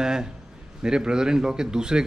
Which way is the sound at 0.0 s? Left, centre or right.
Centre.